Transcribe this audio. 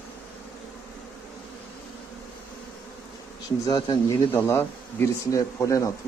Şimdi zaten yeni dala birisine polen atmış.